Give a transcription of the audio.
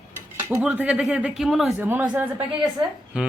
উপর থেকে দেখে দেখে কি মনে হয়েছে? মনে হয়েছে না যে পেকে গেছে?